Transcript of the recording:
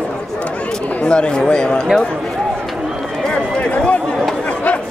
I'm not in your way, am I? Nope.